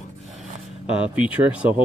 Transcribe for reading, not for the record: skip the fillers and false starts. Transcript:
feature. So